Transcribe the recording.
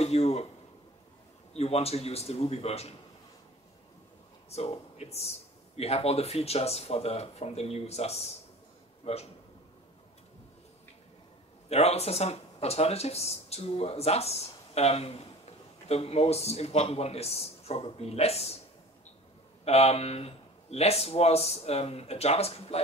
You want to use the Ruby version. So you have all the features from the new Sass version. There are also some alternatives to Sass. The most important one is probably Less. Less was a JavaScript